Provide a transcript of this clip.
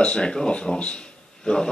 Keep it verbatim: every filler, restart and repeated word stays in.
À cinq ans en France.